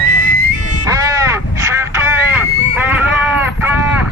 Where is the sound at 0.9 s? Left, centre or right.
Centre.